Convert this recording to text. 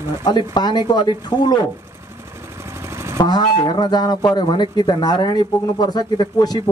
अलि पानीको अलि ठुलो बहाव हेर्न जान पर्यो भने कि त नारायणी पुग्नुपर्छ कि त कोशी।